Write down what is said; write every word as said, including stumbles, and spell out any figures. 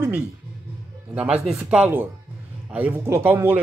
Dormir. Ainda mais nesse calor. Aí eu vou colocar o moletom.